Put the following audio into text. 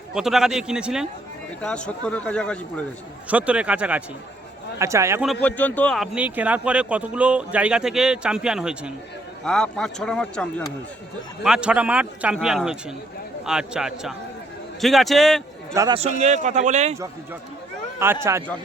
কত টাকা দিয়ে কিনেছিলেন? এটা 70-এর কাছাকাছি পড়ে গেছে। 70-এর কাছাকাছি। আচ্ছা, এখনো পর্যন্ত আপনি কেনার পরে কতগুলো জায়গা থেকে চ্যাম্পিয়ন হয়েছেন? হ্যাঁ, 5-6টা মাঠ চ্যাম্পিয়ন হয়েছে। 5-6টা মাঠ চ্যাম্পিয়ন হয়েছেন। আচ্ছা আচ্ছা, ঠিক আছে, দাদার সঙ্গে কথা বলে। Jockey jockey. আচ্ছা।